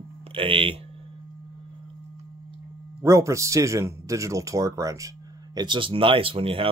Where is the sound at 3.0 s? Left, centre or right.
Centre.